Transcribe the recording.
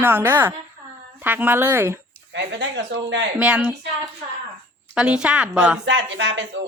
น้องเด้อ ทักมาเลย ไกลไปได้ก็ส่งได้ แม่น ปริชาติบ่ บริษัทจะมาไปส่ง